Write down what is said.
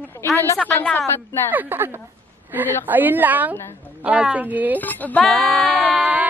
Sa kalam. Sapat na. Ayun lang. Oh, sige. Bye!